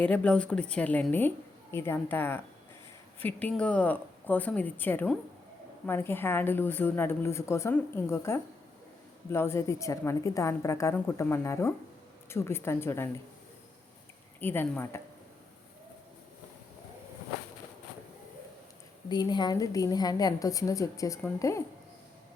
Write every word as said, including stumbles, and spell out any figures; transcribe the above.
వేరే బ్లౌజ్ కూడా ఇచ్చారులేండి. ఇది అంత ఫిట్టింగ్ కోసం ఇది ఇచ్చారు మనకి. హ్యాండ్ లూజు, నడుము లూజు కోసం ఇంకొక బ్లౌజ్ అయితే ఇచ్చారు మనకి. దాని ప్రకారం కుట్టమన్నారు. చూపిస్తాను చూడండి. ఇదన్నమాట. దీని హ్యాండ్ దీని హ్యాండ్ ఎంత వచ్చిందో చెక్ చేసుకుంటే.